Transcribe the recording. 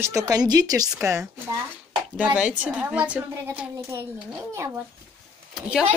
Что, кондитерская? Да. Давайте, давайте. Вот мы приготовили пельмени, вот. Я